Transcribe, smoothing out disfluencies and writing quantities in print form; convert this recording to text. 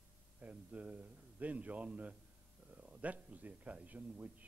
And then, John, that was the occasion which